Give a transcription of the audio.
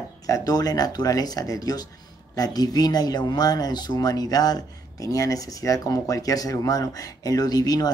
La doble naturaleza de Dios, la divina y la humana. En su humanidad tenía necesidad como cualquier ser humano. En lo divino.